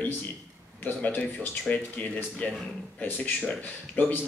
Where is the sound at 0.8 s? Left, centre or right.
Left.